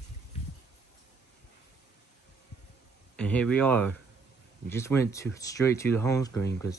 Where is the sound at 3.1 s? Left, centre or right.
Centre.